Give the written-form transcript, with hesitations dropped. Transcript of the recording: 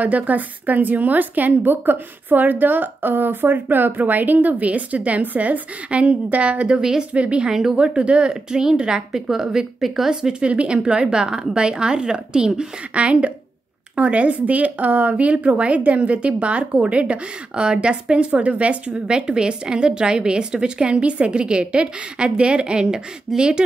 The consumers can book for providing the waste themselves, and the waste will be handed over to the trained ragpickers, which will be employed by our team. And or else they will provide them with the barcoded dustbins for the wet waste and the dry waste, which can be segregated at their end. Later